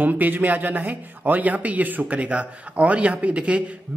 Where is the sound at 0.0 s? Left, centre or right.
Right.